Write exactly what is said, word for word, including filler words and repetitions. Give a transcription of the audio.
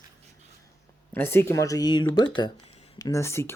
Настільки може її любити, настільки.